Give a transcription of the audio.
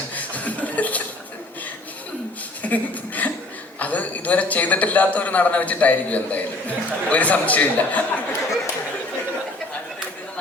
അത് ഇതുവരെ ചെയ്തിട്ടില്ലാത്ത ഒരു നടനെ വെച്ചിട്ടായിരിക്കും എന്തായാലും, ഒരു സംശയമില്ല.